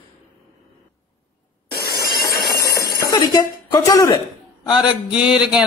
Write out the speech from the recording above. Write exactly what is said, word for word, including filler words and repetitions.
तरीके को चलू रे। अरे गिर गए।